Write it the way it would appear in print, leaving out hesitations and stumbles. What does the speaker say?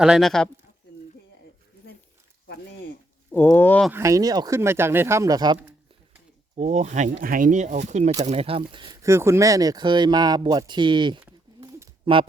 อะไรนะครับ เอาขึ้นที่ ใน วัดนี่ โอ้ไหนี่เอาขึ้นมาจากในถ้ำเหรอครับ โอ้ไหนี่เอาขึ้นมาจากในถ้ำคือคุณแม่เนี่ยเคยมาบวชชี มา